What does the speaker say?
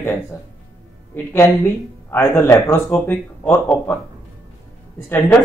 Cancer. It can be either laparoscopic or open. Standard.